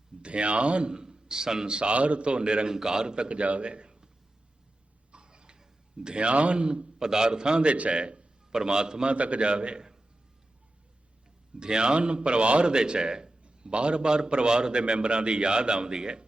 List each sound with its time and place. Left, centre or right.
0.2 s a man's voice: right
5.1 s a man's voice: right
7.7 s a man's voice: right
9.1 s a man's voice: right
11.6 s a man's voice: right